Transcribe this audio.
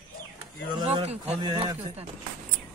ये वाला रोक के उतर, रोक के उतर।